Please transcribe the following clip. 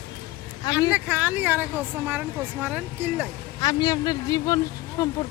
আমি খালি আরে খোঁজ মারেন, খোঁজ মারেন কিল্লাই। আমি আপনার জীবন সম্পর্কে।